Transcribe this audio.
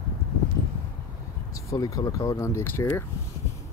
It's fully colour coded on the exterior.